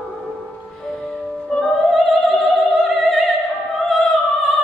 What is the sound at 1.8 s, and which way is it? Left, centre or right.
Opera, centre.